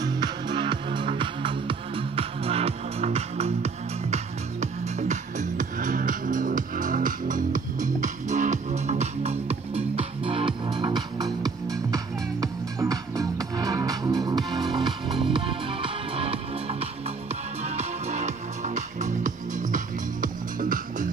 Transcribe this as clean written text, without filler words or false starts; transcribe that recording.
(no speech)